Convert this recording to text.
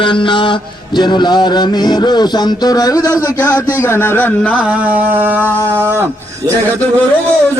అన్నా జనులార మీరు సంతు రవిదాసు ఖ్యాతి గణరన్నా. జగత్ గురువు.